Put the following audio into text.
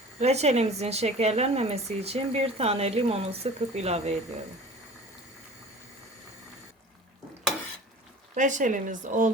Reçelimizin şekerlenmemesi için bir tane limonu sıkıp ilave ediyorum. Reçelimiz oldu.